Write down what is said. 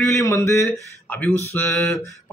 இன்டர்வியூலையும் வந்து அபியூஸ்.